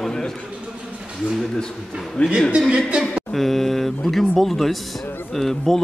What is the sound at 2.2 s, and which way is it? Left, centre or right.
Speech, left.